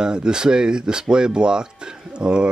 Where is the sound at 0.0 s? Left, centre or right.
Right.